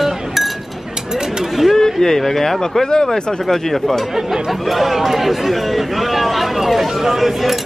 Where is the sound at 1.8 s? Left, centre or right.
Centre.